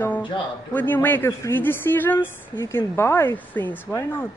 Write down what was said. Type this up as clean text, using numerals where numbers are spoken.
When you make a free decisions, you can buy things. Why not?